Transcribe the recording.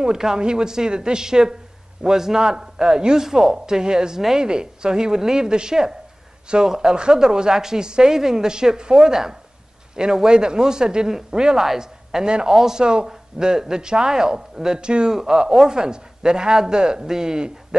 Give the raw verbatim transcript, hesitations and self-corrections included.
Would come, he would see that this ship was not uh, useful to his navy. So he would leave the ship. So Al-Khidr was actually saving the ship for them in a way that Musa didn't realize. And then also the, the child, the two uh, orphans that had the, the, that